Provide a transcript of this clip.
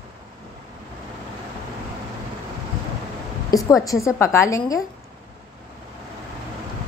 इसको अच्छे से पका लेंगे।